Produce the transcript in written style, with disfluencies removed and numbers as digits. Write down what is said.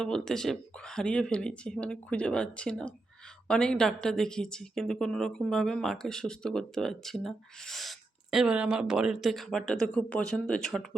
বলতে সে হারিয়ে ফেলেছি, মানে খুঁজে পাচ্ছি না। অনেক ডাক্তার দেখিয়েছি, কিন্তু কোনো রকমভাবে মাকে সুস্থ করতে পারছি না। এবার আমার বরের তো খাবারটা তো খুব পছন্দ, ছট।